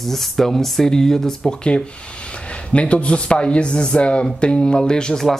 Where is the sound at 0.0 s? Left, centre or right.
Centre.